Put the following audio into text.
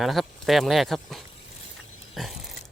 แล้วครับ แต้มแรกครับ